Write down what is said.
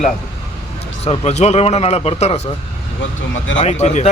ಇಲ್ಲ ಅದು. ಸರ್, ಪ್ರಜ್ವಲ್ ರೇವಣ್ಣ ನಾಳೆ ಬರ್ತಾರಾ ಸರ್? ಇವತ್ತು ಮಧ್ಯರಾತ್ರಿ. ಮಾಹಿತಿ ಇದೆಯಾ?